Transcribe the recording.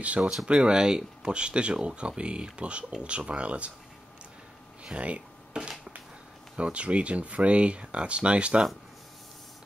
So it's a Blu-ray, but it's digital copy plus ultraviolet. Okay, so it's region free. That's nice, that.